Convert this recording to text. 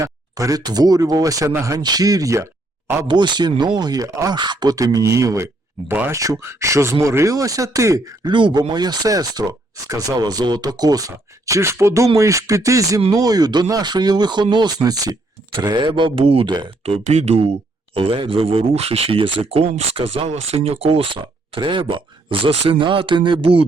перетворювалася на ганчір'я, а босі ноги аж потемніли. Бачу, що зморилася ти, люба моя сестро, сказала Золотокоса. Чи ж подумаєш піти зі мною до нашої лихоносниці? Треба буде, то піду, ледве ворушачи язиком, сказала Синьокоса. Треба, засинати не буду.